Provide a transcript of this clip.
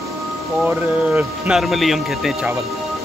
और नॉर्मली हम कहते हैं चावल।